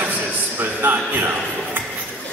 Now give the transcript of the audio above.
Texas, but not, you know.